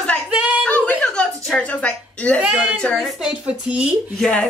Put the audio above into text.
Was like, oh, we could go to church. I was like, let's go to church. We stayed for tea. Yes.